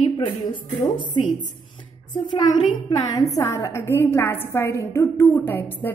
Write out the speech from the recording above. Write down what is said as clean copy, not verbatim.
Reproduce through seeds. So flowering plants are again classified into two types, that